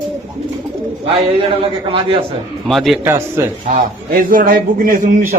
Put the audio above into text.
ভাই, এই জোড়া লাগে একটা মাদি আছে। মাদি একটা আসছে। হ্যাঁ, এই জোড়াটা বুকিং হয়েছে 19।